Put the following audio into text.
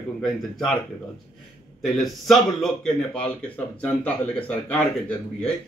उनका इंतजार कर रहल छै। ताहि लेल सब लोग के, नेपाल के सब जनता से लेकर सरकार के जरूरी है।